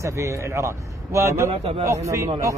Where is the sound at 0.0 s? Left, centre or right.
Right.